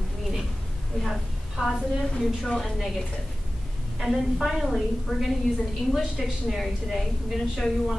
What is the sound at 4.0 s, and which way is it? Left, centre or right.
A woman's voice, centre.